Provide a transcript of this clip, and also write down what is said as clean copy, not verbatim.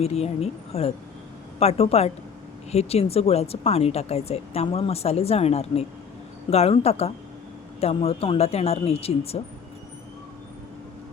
मिरी आणि हळद. पाठोपाठ हे चिंचगुळाचं पाणी टाकायचं आहे, त्यामुळं मसाले जळणार नाहीत. गाळून टाका, त्यामुळं तोंडात येणार नाही चिंच.